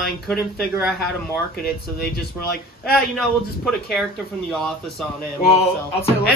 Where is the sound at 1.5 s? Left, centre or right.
Left.